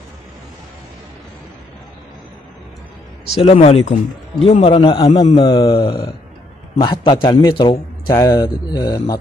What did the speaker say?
السلام عليكم. اليوم رانا امام محطة تاع المترو تاع.